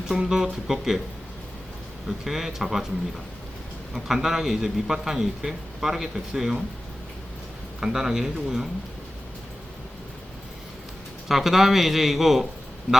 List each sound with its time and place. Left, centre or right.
0.1 s a man's voice: centre
2.0 s a man's voice: centre
3.9 s a man's voice: centre
7.8 s a man's voice: centre
11.3 s a man's voice: centre